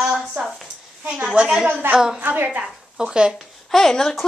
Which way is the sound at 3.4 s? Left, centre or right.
Centre.